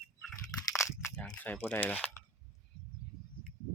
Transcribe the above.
ยางใช้บ่ได้ละ